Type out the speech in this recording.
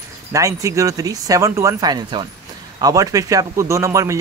9603721597। About page पे आपको दो नंबर मिल।